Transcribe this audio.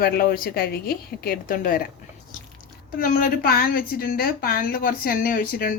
വെള്ളം ഒഴിച്ച് കഴുകി ഒക്കെ എടുത്തുകൊണ്ട് വരാം. അപ്പം നമ്മളൊരു പാൻ വെച്ചിട്ടുണ്ട്. പാനിൽ കുറച്ച് എണ്ണ ഒഴിച്ചിട്ടുണ്ട്.